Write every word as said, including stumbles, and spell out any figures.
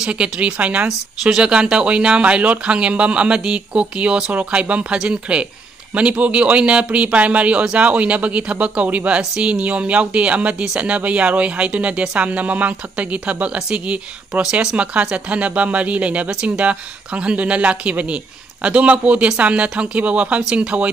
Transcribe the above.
Secretary finance ꯁꯨꯔꯖꯀꯥꯟꯇ ꯑꯣꯏꯅꯥꯝ, ꯄꯥꯏꯂꯣꯠ ꯈꯥꯉꯦꯝꯕꯝ ꯑꯃꯗꯤ ꯀꯣꯀꯤꯌꯣ ꯁꯣꯔꯣꯈꯥꯏꯕꯝ ꯐꯥꯖꯤꯟꯈ꯭ꯔꯦ꯫ ꯃꯅꯤꯄꯨꯔꯒꯤ ꯑꯣꯏꯅ ꯄ꯭ꯔꯤ ꯄ꯭ꯔꯥꯏꯃꯥꯔꯤ ꯑꯣꯖꯥ ꯑꯣꯏꯅꯕꯒꯤ ꯊꯕꯛ ꯀꯧꯔꯤꯕ ꯑꯁꯤ ꯅꯤꯌꯣꯝ ꯌꯥꯎꯗꯦ ꯑꯃꯗꯤ ꯆꯠꯅꯕ ꯌꯥꯔꯣꯏ ꯍꯥꯏꯗꯨꯅ ꯗꯦꯁꯥꯝꯅ ꯃꯃꯥꯡꯊꯛꯇꯒꯤ ꯊꯕꯛ ꯑꯁꯤꯒꯤ ꯄ꯭ꯔꯣꯁꯦꯁ ꯃꯈꯥ ꯆꯠꯊꯅꯕ ꯃꯔꯤ ꯂꯩꯅꯕꯁꯤꯡꯗ ꯈꯪꯍꯟꯗꯨꯅ ꯂꯥꯛꯈꯤꯕꯅꯤ꯫ ꯑꯗꯨꯃꯛꯄꯨ ꯗꯦꯁꯥꯝꯅ ꯊꯝꯈꯤꯕ ꯋꯥꯐꯝꯁꯤꯡ ꯊꯧꯑꯣꯏ꯫